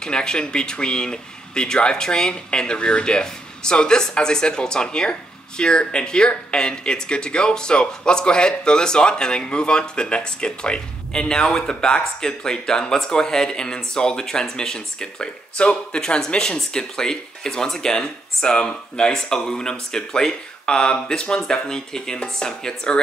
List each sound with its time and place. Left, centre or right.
0.0 s speech: centre